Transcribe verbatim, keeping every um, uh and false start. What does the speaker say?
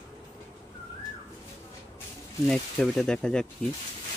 Next ছবিটা দেখা যাক কি।